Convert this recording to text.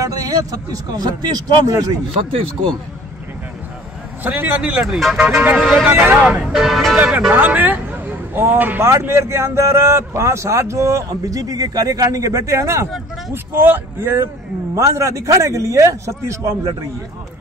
लड़ रही है, 36 कौम। 36 कौम लड़ रही है। 36 कौम। प्रियंका नहीं लड़ रही है। प्रियंका नहीं लड़ रही है, प्रियंका का नाम है। और बाड़मेर के अंदर 5-7 जो बीजेपी के कार्यकारिणी के बेटे हैं ना, उसको ये मांजरा दिखाने के लिए 36 कौम लड़ रही है।